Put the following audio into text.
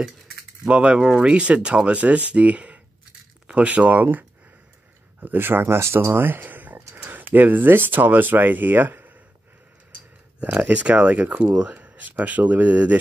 One of my more recent Thomases, the push along of the Trackmaster line. We have this Thomas right here. That is kind of like a cool special limited edition.